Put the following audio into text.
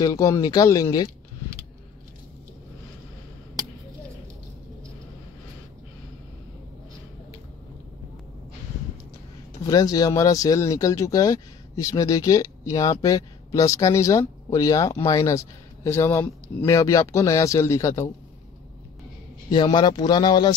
Cell को हम निकाल लेंगे। तो फ्रेंड्स ये हमारा सेल निकल चुका है। इसमें देखिए यहाँ पे प्लस का निशान और यहाँ माइनस। जैसे मैं अभी आपको नया सेल दिखाता हूँ। ये हमारा पुराना वाला।